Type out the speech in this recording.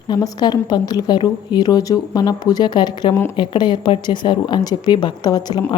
నమస్కారం పంతులు గారు, ఈరోజు మన పూజా కార్యక్రమం ఎక్కడ ఏర్పాటు చేశారు అని చెప్పి భక్తవత్సలం.